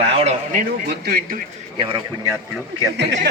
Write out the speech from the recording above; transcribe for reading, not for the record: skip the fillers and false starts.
రావడం, నేను గొంతు వింటూ ఎవరో పుణ్యాత్ములు కీర్తన.